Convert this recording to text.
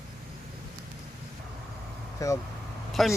제가 타임.